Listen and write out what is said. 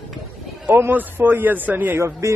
Almost 4 years, Sania, you have been.